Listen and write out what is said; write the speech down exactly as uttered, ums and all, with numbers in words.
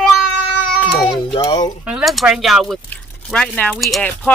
Come on, y'all. Let's bring y'all with. Right now we at Park.